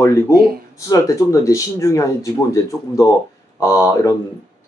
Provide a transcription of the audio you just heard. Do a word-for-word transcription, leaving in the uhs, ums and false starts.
걸리고 네. 수술할 때 좀 더 이제 신중해지고 이제 조금 더 어, 이런.